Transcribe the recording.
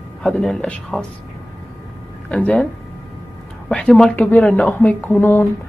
هذول الأشخاص. إنزين، واحتمال كبير إن هم يكونون.